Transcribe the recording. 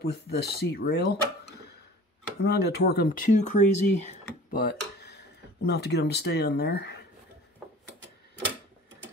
With the seat rail. I'm not going to torque them too crazy, but enough to get them to stay on there.